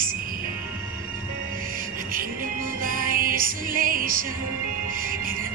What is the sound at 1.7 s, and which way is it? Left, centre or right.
Music, right.